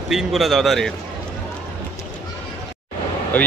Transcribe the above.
3 गुना ज़्यादा रेट। अब।